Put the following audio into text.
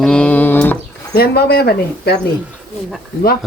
ม แม่นบ่แม่บัดนี้แบบนี้ นี่ล่ะ เห็นบ่